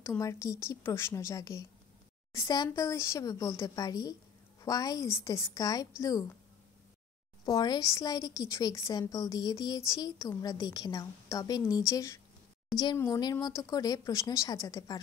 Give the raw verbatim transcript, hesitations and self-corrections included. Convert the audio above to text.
তোমার কি কি প্রশ্ন জাগে। এক্সাম্পল হিসেবে বলতে পারি, Why is the sky blue? পরের স্লাইডে কিছু এক্সাম্পল দিয়ে দিয়েছি, তোমরা দেখে নাও, তবে নিজের নিজের মনের মতো করে প্রশ্ন সাজাতে পারো।